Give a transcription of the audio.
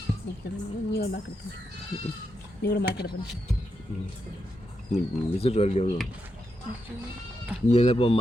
நீ ஒரு மார்க் எடுப்பேன், நீ ஒரு மார்க் எடுப்பேன். விசிட் வரலையோ? நீ என்னப்பா?